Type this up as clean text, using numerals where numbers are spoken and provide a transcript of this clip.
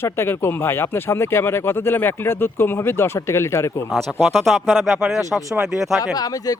টাকার কম ভাই, আপনার সামনে ক্যামেরায় কথা দিলাম, 1 লিটার দুধ কম হবে, 10,000 টাকা লিটারে কম। আচ্ছা, কথা তো আপনারা ব্যাপারীরা সবসময় দিয়ে থাকেন। আমি যে।